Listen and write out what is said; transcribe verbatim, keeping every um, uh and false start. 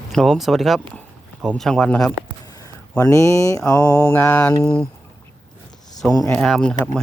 ครับผมสวัสดีครับ ผมช่างวันนะครับ วันนี้เอางาน ทรงแอร์อาร์มนะครับมา